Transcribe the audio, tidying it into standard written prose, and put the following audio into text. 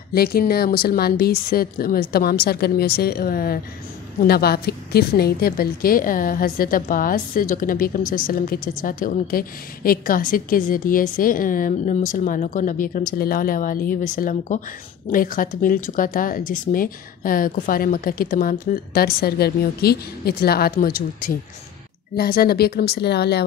लेकिन मुसलमान भी इस तमाम सरगर्मियों से नावाकिफ़ नहीं थे, बल्कि हज़रत अब्बास जो कि नबी अकरम सल्लल्लाहु अलैहि वसल्लम के चचा थे, उनके एक कासिद के ज़रिए से मुसलमानों को नबी अकरम सल्लल्लाहु अलैहि वसल्लम को एक ख़त मिल चुका था जिसमें कुफ़ार मक्का की तमाम तर सरगर्मियों की इत्तलाआत मौजूद थी। लिहाजा नबी अकरम सल्लल्लाहु।